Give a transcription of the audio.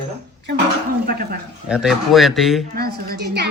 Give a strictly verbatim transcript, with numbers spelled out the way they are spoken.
शंभर खाऊन पटापट. आता हे पोहे ते. माणसं.